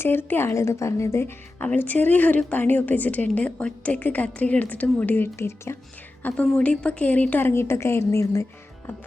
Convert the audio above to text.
ചേർത്തിയ ആളെന്ന് പറഞ്ഞത് അവൾ ചെറിയൊരു പണി ഒപ്പിച്ചിട്ടുണ്ട്. ഒറ്റയ്ക്ക് കത്രിക എടുത്തിട്ട് മുടി വെട്ടിയിരിക്കുക. അപ്പോൾ മുടി ഇപ്പോൾ കയറിയിട്ട് ഇറങ്ങിയിട്ടൊക്കെ ആയിരുന്നിരുന്ന്. അപ്പോൾ.